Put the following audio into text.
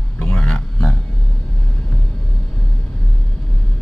Đúng rồi đó nè.